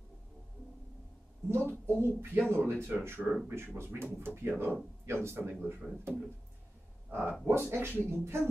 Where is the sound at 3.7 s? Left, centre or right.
Right.